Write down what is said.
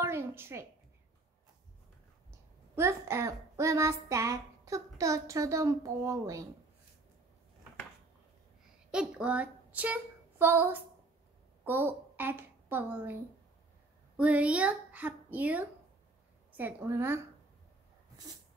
Bowling trip. Ruth and Wilma's dad took the children bowling. It was Chip's first go at bowling. "Will you help you?" said Wilma.